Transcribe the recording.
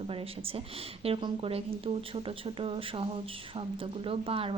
এসেছে। এরকম করে কিন্তু ছোট ছোট সহজ শব্দগুলো বারবার।